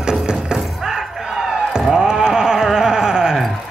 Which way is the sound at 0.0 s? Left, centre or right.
Centre.